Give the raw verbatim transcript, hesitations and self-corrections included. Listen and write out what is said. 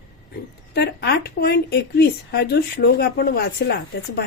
तर आठ पॉईंट एकवीस हा जो श्लोक आपण वाचला, त्याचं.